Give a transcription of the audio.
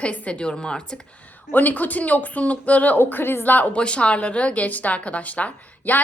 Hissediyorum artık. O nikotin yoksunlukları, o krizler, o baş ağrıları geçti arkadaşlar. Yani